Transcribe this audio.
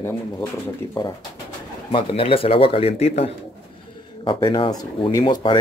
Tenemos nosotros aquí para mantenerles el agua calientita. Apenas unimos pared.